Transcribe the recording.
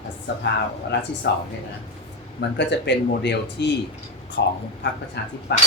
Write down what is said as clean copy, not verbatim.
สภาวาระที่2เนี่ยนะ มันก็จะเป็นโมเดลที่ของพรรคประชาธิปัตย์